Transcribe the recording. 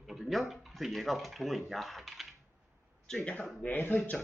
거든요. 그래서 얘가 보통은 야한. 좀 약간 외설적.